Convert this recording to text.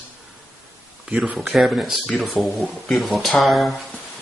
Beautiful cabinets, beautiful, beautiful tile.